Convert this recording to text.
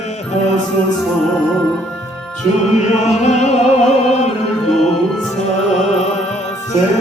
하소서. 주여 나를 도우사.